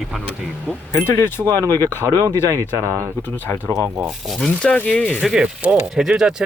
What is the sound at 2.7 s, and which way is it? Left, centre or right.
Speech, right.